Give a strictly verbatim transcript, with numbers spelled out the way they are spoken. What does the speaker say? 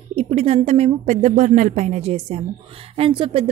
ఇప్పుడు ఇదంతా మేము పెద్ద బర్నల్ పైన చేసాము. అండ్ సో పెద్ద.